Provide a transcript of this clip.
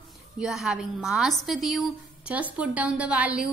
You are having mass with you. Just put down the value.